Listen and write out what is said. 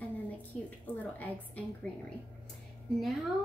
And then the cute little eggs and greenery. Now